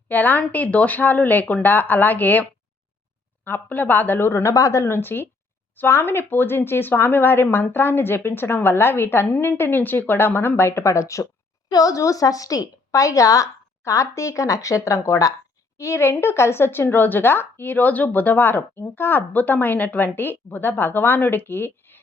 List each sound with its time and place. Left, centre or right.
0.1 s a woman's voice: left
4.4 s speech: left
4.9 s a woman's voice: left
11.7 s a woman's voice: left